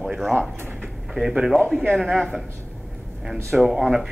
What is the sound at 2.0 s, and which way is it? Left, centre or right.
Speech, centre.